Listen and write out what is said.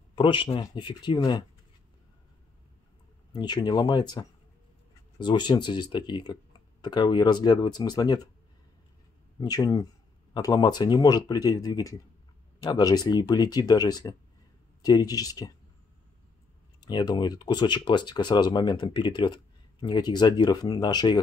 Прочная, эффективная. Ничего не ломается. Заусенцы здесь такие, как таковые, разглядывать смысла нет. Ничего отломаться не может, полететь в двигатель. А даже если и полетит, даже если теоретически. Я думаю, этот кусочек пластика сразу моментом перетрет. Никаких задиров на шейках.